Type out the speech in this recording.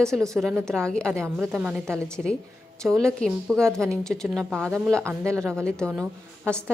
రాక్షసులు సురను త్రాగి అది అమృతమని తలచిరి. చెవులకి ఇంపుగా ధ్వనించుచున్న పాదముల అందెల రవళితోనూ, హస్త.